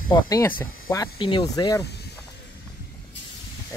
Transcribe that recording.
Potência, 4 pneus zero.